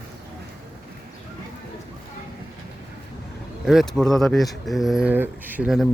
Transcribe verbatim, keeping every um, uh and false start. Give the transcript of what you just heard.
Evet, burada da bir e, Şile'nin.